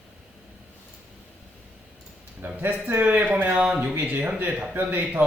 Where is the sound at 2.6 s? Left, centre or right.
Right.